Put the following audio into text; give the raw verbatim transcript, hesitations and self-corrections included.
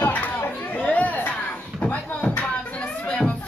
Yeah. Write my own rhymes and I swear I'm.